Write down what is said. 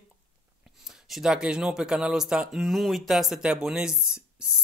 Și dacă ești nou pe canalul ăsta, nu uita să te abonezi.